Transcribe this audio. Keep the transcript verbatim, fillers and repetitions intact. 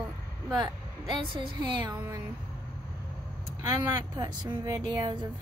But this is him, and I might put some videos of